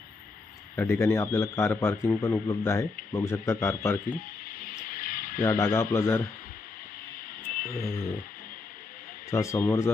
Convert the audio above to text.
या ठिकाणी आपल्याला कार पार्किंग पण उपलब्ध आहे. बघू शकता कार पार्किंग. या डागा प्लाझा चा समोरचा.